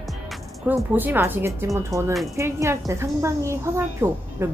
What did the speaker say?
그리고 보시면 아시겠지만 저는 필기할 때 상당히 화살표를